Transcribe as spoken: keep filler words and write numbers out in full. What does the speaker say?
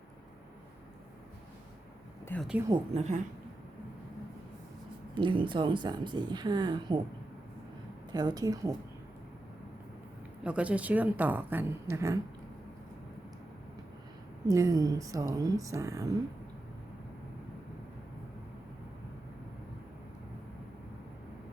แถวที่หกนะคะ หนึ่ง สอง สาม สี่ ห้า หก แถวที่หก เราก็จะเชื่อมต่อกันนะคะ หนึ่ง สอง สาม